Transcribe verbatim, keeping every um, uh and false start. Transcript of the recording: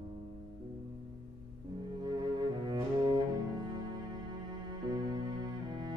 (no speech)